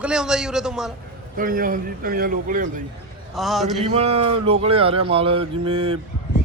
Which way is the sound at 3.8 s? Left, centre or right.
Centre.